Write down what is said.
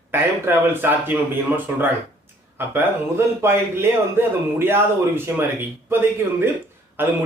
Time travel சாத்தியம் அப்படிங்கிற மாதிரி சொல்கிறாங்க. அப்போ முதல் பாயிண்ட்லேயே வந்து அது முடியாத ஒரு விஷயமா இருக்குது. இப்போதைக்கு வந்து அது.